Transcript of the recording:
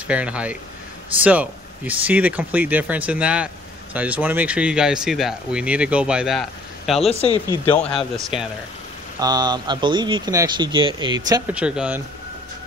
Fahrenheit. So you see the complete difference in that. So I just want to make sure you guys see that. We need to go by that. Now, let's say if you don't have the scanner, I believe you can actually get a temperature gun.